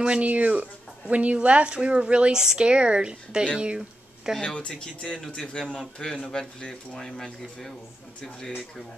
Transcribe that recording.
When you left, we were really scared that you. Go ahead. Lè ou te kite, nou te vrèman pè, nou pa t vle pou anyen mal rive ou. Nou te vle ke ou.